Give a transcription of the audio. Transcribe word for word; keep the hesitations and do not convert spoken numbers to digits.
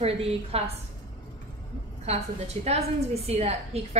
For the class, class of the two thousands, we see that peak